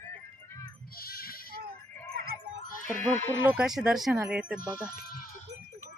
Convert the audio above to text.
तर भरपूर लोक असे दर्शनाला येतात बघा.